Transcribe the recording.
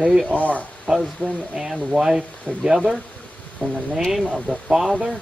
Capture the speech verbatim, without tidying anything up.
They are husband and wife together in the name of the Father.